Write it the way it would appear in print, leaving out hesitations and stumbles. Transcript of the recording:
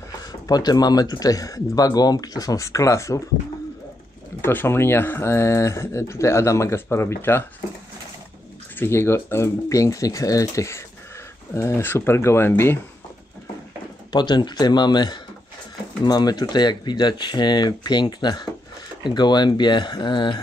Potem mamy tutaj dwa gołąbki, to są z klasów. To są linia tutaj Adama Gasparowicza. Z tych jego pięknych tych super gołębi. Potem tutaj mamy tutaj, jak widać, piękne gołębie.